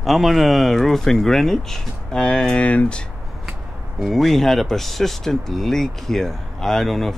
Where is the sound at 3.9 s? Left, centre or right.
Centre.